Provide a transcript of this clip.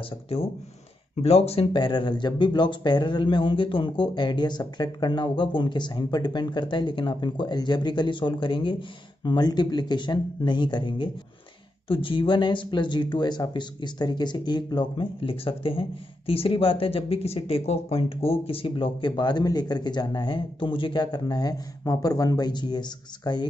सकते हो। Blocks in parallel, जब भी ब्लॉक्स पैरेलल में होंगे तो उनको ऐड या सब्ट्रैक्ट करना होगा, वो उनके साइन पर डिपेंड करता है, लेकिन आप इनको एल्जेब्रिकली सॉल्व करेंगे, मल्टीप्लिकेशन नहीं करेंगे। तो G1S plus G2S आप इस तरीके से एक ब्लॉक में लिख सकते हैं। तीसरी बात है, जब भी किसी take off point को किसी ब्लॉक के बाद में लेकर के जाना है तो मुझे क्या करना है, वहाँ पर 1/GS का एक।